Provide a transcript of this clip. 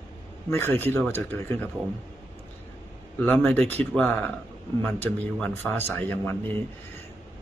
ไม่เคยคิดเลยว่าจะเกิดขึ้นกับผม และไม่ได้คิดว่ามันจะมีวันฟ้าใสอย่างวันนี้